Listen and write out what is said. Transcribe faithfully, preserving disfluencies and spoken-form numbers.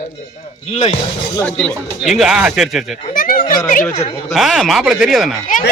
இல்லை. எங்க? ஆ, சரி சரி சரி. ஆ, மாப்பிள்ளை தெரியாதாண்ணா.